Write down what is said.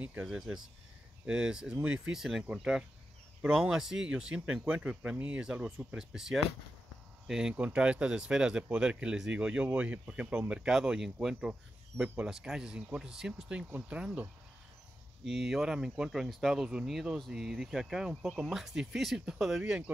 Es muy difícil encontrar, pero aún así yo siempre encuentro, y para mí es algo súper especial encontrar estas esferas de poder que les digo. Yo voy, por ejemplo, a un mercado y encuentro, voy por las calles y encuentro, siempre estoy encontrando. Y ahora me encuentro en Estados Unidos y dije acá un poco más difícil todavía.